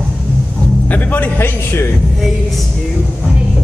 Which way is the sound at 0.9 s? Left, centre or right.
Left.